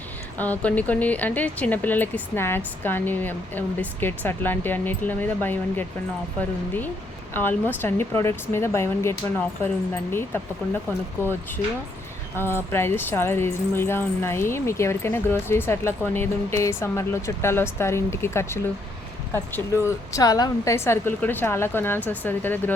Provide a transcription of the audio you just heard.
కొన్ని కొన్ని అంటే చిన్నపిల్లలకి స్నాక్స్ కానీ, బిస్కెట్స్ అట్లాంటి అన్నిటి మీద buy one get one offer ఉంది. ఆల్మోస్ట్ అన్ని ప్రోడక్ట్స్ మీద buy one get one offer ఉందండి. తప్పకుండా కొనుక్కోవచ్చు. ప్రైజెస్ చాలా రీజనబుల్గా ఉన్నాయి. మీకు ఎవరికైనా గ్రోసరీస్ అట్లా కొనేది ఉంటే, సమ్మర్లో చుట్టాలు వస్తారు ఇంటికి, ఖర్చులు ఖర్చులు చాలా ఉంటాయి, సరుకులు కూడా చాలా కొనాల్సి వస్తుంది కదా.